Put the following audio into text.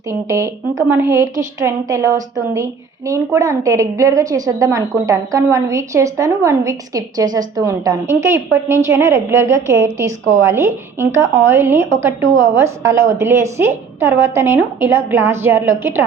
తింటే ఇంకా మన హెయిర్కి స్ట్రెంగ్త్ ఎలా వస్తుంది? నేను కూడా అంతే, రెగ్యులర్గా చేసేద్దాం అనుకుంటాను, కానీ 1 వీక్ చేస్తాను, 1 వీక్ స్కిప్ చేసేస్తూ ఉంటాను. ఇంకా ఇప్పటి నుంచైనా రెగ్యులర్గా కేర్ తీసుకోవాలి. ఇంకా ఆయిల్ని ఒక 2 అవర్స్ అలా వదిలేసి తర్వాత నేను ఇలా గ్లాస్ జార్లోకి.